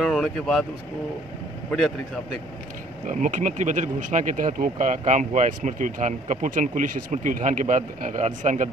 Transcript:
होने के बाद उसको बढ़िया तरीके से आप देख। मुख्यमंत्री बजट घोषणा के तहत वो काम हुआ। स्मृति उद्यान, कपूरचंद कुलिश स्मृति उद्यान के बाद राजस्थान का